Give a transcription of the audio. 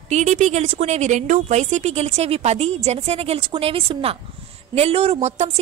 TDP గెలుచుకునేవి 2, YCP గెలిచేవి 10, Janasena గెలుచుకునేవి 0. Nellore మొత్తం.